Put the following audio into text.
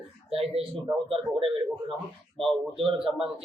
దయచేసి మేము ప్రభుత్వానికి ఒకటే వేడుకుంటున్నాము. మా ఉద్యోగులకు సంబంధించి.